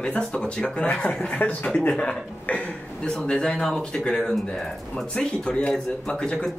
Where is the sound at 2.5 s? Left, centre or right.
Centre.